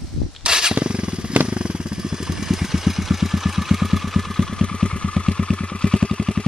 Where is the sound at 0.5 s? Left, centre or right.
Right.